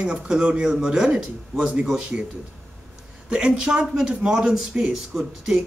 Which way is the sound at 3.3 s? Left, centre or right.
Centre.